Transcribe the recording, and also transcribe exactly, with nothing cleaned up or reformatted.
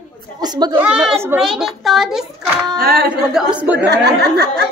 Usbaga, usbaga, usbaga. Ready to disco. Usbaga, usbaga.